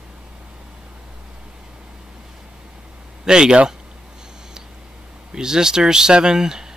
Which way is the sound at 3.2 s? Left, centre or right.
Right.